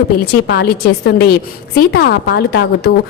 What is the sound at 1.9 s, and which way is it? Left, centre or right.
Speech, left.